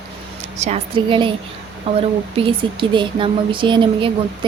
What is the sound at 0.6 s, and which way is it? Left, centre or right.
Speech, right.